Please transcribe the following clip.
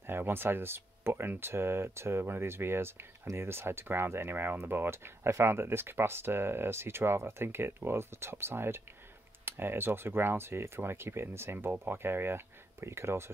One side of this button to one of these vias and the other side to ground anywhere on the board. I found that this capacitor C12, I think it was the top side, is also ground, so if you want to keep it in the same ballpark area, but you could also